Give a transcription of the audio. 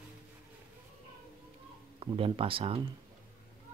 Kemudian pasang.